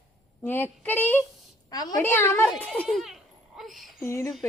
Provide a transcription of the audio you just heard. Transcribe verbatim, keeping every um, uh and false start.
ഞെക്കടി, എടി, അമർത്ത്. ഇതിന്.